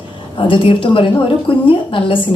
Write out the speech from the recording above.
അത് തീർത്തും പറയുന്നു, ഒരു കുഞ്ഞ് നല്ല സിനിമ.